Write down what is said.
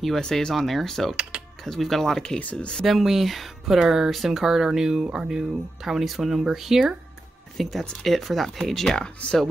USA is on there, so because we've got a lot of cases. Then we put our SIM card, our new Taiwanese phone number here. I think that's it for that page, yeah. So.